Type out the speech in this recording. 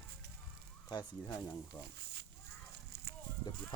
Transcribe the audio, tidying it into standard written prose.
ทาสีทาหยังพร้อม เดี๋ยวสิพ